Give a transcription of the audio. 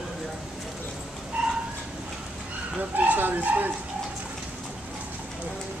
Left inside his face.